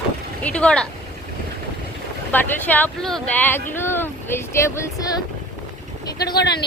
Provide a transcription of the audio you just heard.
ఇటు కూడా బట్టల షాపులు, బ్యాగులు, వెజిటేబుల్స్. ఇక్కడ కూడా.